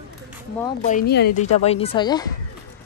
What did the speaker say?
म, बहिनी अनि दुईवटा बहिनी छ यहाँ।